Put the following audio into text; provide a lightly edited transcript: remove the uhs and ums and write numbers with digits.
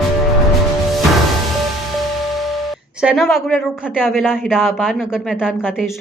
શહેરના વાઘોડિયા રોડ ખાતે આવેલા હીરાબા નગર મેદાન ખાતે.